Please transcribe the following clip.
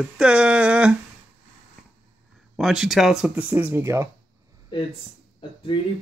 Da. Why don't you tell us what this is, Miguel? It's a 3D